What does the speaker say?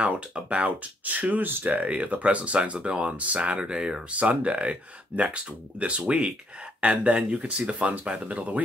Out about Tuesday, if the president signs the bill on Saturday or Sunday this week, and then you could see the funds by the middle of the week.